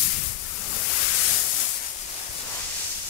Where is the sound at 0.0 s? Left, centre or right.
Left.